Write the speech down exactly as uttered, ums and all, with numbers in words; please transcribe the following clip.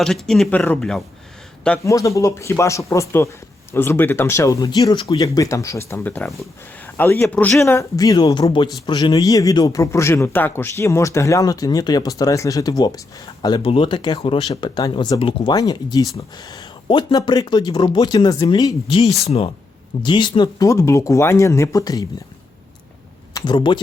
І не переробляв. Так, можна було б хіба що просто зробити там ще одну дірочку, якби там щось там би треба було. Але є пружина, відео в роботі з пружиною є, відео про пружину також є, можете глянути, ні, то я постараюсь лишити в опис. Але було таке хороше питання, от за блокування, дійсно. От на прикладі в роботі на землі дійсно, дійсно тут блокування не потрібне. В роботі